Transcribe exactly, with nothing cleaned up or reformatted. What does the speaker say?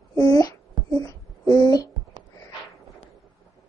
L, L, L.